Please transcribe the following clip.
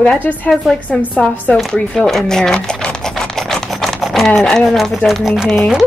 That just has like some Softsoap refill in there. And I don't know if it does anything.